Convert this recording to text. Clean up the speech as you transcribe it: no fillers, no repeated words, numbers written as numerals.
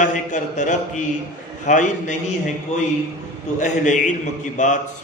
है कर तरक्की, हाइल नहीं है कोई, तो अहले इल्म की बात।